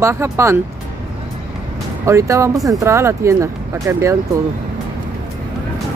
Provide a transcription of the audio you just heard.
Baja Pan. Ahorita vamos a entrar a la tienda para que vean todo.